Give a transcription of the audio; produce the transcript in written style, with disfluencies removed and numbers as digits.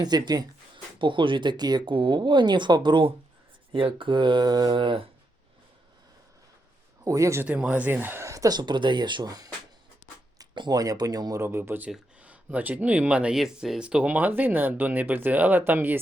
Принципі, похожий такий, як у Вані Фабру, як. Ой, як же той магазин? Та що продає, що Ваня по ньому робив по цих. Значить, ну і в мене є з того магазину Донний Пельце, але там є.